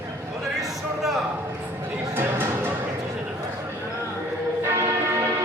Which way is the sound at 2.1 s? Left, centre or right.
Right.